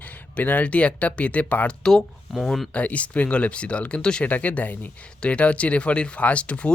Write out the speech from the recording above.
Penalty একটা পেতে পারতো ইস্টবেঙ্গল এফসি দল, কিন্তু সেটাকে দেয়নি। তো এটা হচ্ছে রেফারির ফার্স্ট ভুল।